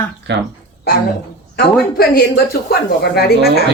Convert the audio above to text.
ครับ ปานเอามันเพิ่นเห็นเบิดทุกคนบอกกันว่าดิมาถาม